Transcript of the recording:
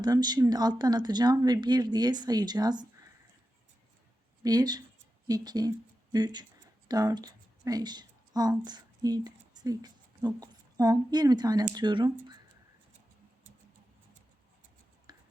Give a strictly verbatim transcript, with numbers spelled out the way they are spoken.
Şimdi alttan atacağım ve bir diye sayacağız. bir, iki, üç, dört, beş, altı, yedi, sekiz, dokuz, on, yirmi tane atıyorum.